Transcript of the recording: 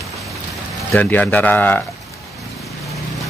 Dan di antara